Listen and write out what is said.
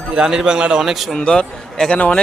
রানীর বাংলাটা অনেক সুন্দর। এখানে অনেক।